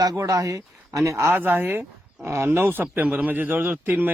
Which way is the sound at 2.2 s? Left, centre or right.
Right.